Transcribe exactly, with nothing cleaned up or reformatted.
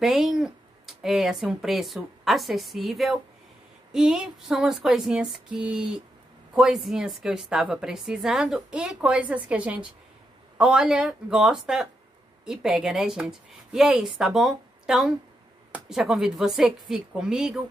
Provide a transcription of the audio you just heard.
Bem, é, assim, um preço acessível. E são as coisinhas que, coisinhas que eu estava precisando e coisas que a gente olha, gosta e pega, né, gente? E é isso, tá bom? Então, já convido você que fique comigo.